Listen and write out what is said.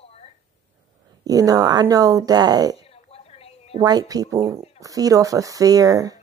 You know, I know that white people feed off of fear.